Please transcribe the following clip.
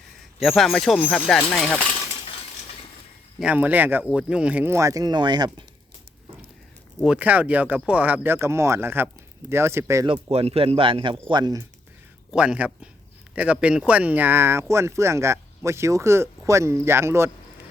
เดี๋ยวพามาชมครับด้านในครับ ยามมื้อแลงก็อูดยุงให้งัวจังหน่อยครับ อูดข้าวเดียวกับพ่อครับเดี๋ยวก็หมอดแล้วครับ เดี๋ยวสิไปรบกวนเพื่อนบ้านครับ ควันครับ แต่ก็เป็นควันหญ้าควันเฟืองกะบ่คิ้วคือควันยางรถ